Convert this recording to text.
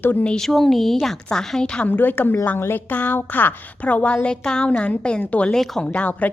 ตุลในช่วงนี้อยากจะให้ทำด้วยกำลังเลข 9 ค่ะ เพราะว่าเลข 9 นั้นเป็นตัวเลขของดาวพระ